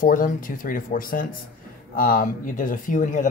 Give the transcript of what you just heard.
For them, 2, 3 to 4 cents. There's a few in here that